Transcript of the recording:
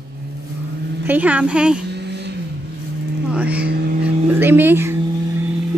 Thấy ham he. Rồi, Jimmy.